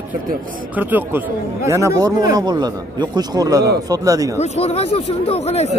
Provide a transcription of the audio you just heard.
49. 49. Yana bormi ona bolalardan? Yo'q, qo'chqorlardan sotiladigan. Qo'chqor qancha shirinda o'qilaysiz?